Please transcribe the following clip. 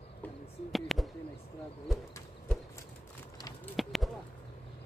Cabecinho que eu juntei na estrada aí. Vamos chegar lá.